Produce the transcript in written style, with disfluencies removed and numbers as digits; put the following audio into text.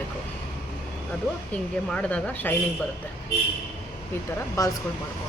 ಅದು ಹೀಗೆ ಮಾಡಿದಾಗ ಶೈನಿಂಗ್ ಬರುತ್ತೆ. ಈ ಥರ ಬಾಲ್ಸ್ಗಳು ಮಾಡ್ಕೊಂಡು.